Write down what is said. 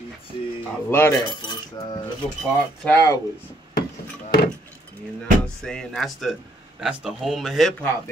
I love that. River Park Towers. You know what I'm saying? That's the home of hip hop.